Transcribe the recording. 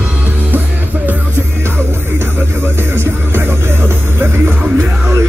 Take it all away, never give a nearest, gotta make a bill. Let me all yell.